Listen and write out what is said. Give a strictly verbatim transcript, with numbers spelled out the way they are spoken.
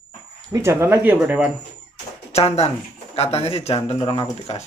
Ini jantan lagi ya, Bro Dewan? Jantan. Katanya sih jantan, orang aku dikasih.